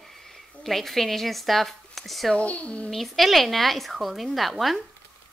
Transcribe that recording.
Like finishing stuff. So Miss Elena is holding that one.